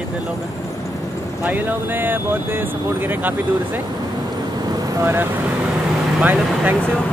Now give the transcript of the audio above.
इतने लोग, भाई लोग ने बहुत सपोर्ट करे काफ़ी दूर से, और भाई लोग को thanks you.